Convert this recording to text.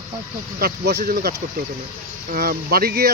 কাজ বয়সের জন্য কাজ করতে হতো না। বাড়ি গিয়ে।